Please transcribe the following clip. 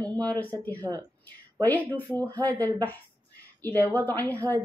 ممارستها. ويهدف هذا البحث إلى وضع.